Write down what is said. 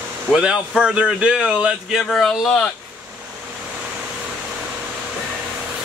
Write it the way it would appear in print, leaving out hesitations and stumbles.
Without further ado, let's give her a look.